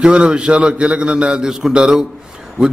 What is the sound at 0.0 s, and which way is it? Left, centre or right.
A man's voice, centre.